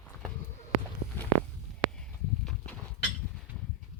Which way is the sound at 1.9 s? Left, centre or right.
Centre.